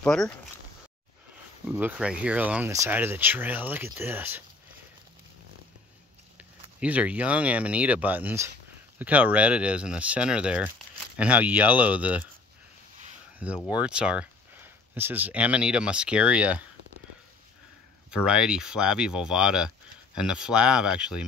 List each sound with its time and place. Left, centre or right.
0.0 s speech: centre
1.7 s speech: centre
6.3 s speech: centre
13.7 s speech: centre
18.1 s speech: centre